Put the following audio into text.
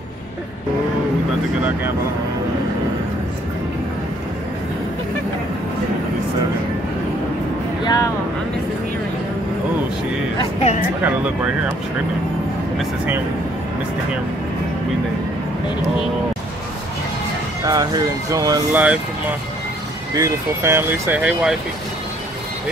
Oh, we about to get our gamble on. 77. Y'all, I'm Mrs. Henry. Oh, she is. I gotta look right here. I'm tripping. Mrs. Henry, Mr. Henry, we lit. Oh. Out here enjoying life with my beautiful family. Say hey, wifey.